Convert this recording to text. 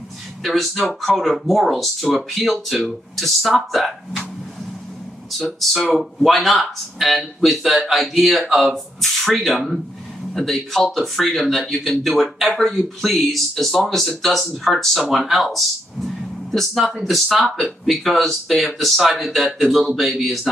There is no code of morals to appeal to to stop that. So why not? And with the idea of freedom, the cult of freedom that you can do whatever you please as long as it doesn't hurt someone else, there's nothing to stop it because they have decided that the little baby is not.